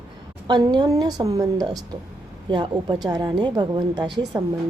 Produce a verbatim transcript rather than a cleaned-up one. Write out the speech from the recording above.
अन्योन्य संबंध असतो. या उपचाराने भगवंताशी संबंध.